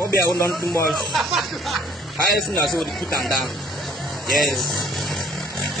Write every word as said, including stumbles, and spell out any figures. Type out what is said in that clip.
Be I own too much. Highest na so put am down. Yes.